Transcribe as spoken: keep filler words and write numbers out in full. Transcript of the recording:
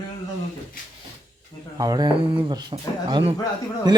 അവിടെയാണ് ഇനി പ്രശ്നം. അതൊന്നും. ഇവിടെ.